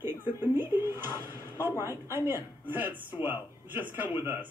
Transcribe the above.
Gigs at the meeting. All right, I'm in. That's swell. Just come with us.